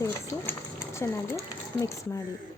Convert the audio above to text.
ಸೇರಿಸಿ ಚೆನ್ನಾಗಿ ಮಿಕ್ಸ್ ಮಾಡಿ.